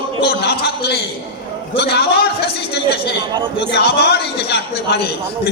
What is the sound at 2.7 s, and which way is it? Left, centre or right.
A woman's voice, left.